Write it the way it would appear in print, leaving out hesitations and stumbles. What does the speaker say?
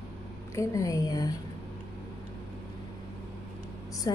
Cái này.